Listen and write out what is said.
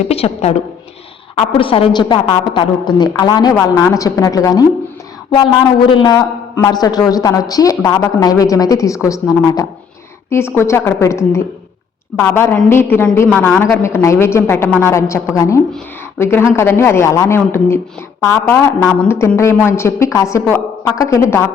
చెప్పి చెప్తాడు. అప్పుడు సరే అని చెప్పి ఆ పాప తల ఊపుతుంది. అలానే వాళ్ళ నాన్న చెప్పినట్లుగానే వాళ్ళ నాన్న ఊరెళ్ళిన మరుసటి రోజు తను వచ్చి బాబాకి నైవేద్యం అయితే తీసుకొస్తుంది అనమాట. తీసుకొచ్చి అక్కడ పెడుతుంది. బాబా రండి తినండి, మా నాన్నగారు మీకు నైవేద్యం పెట్టమన్నారు అని చెప్పగానే, విగ్రహం కదండి అది అలానే ఉంటుంది, పాప నా ముందు తినరేమో అని చెప్పి కాసేపు పక్కకి వెళ్ళి.